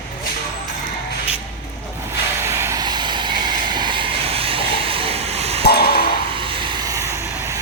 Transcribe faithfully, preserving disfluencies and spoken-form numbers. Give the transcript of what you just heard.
(no speech)